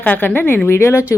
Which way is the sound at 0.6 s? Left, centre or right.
Left.